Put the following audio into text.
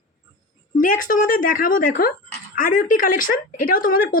Next তোমাদের দেখাবো, দেখো আরও একটি কালেকশান, এটাও তোমাদের।